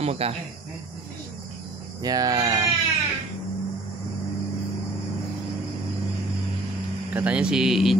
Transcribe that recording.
Muka. Ya. Katanya si.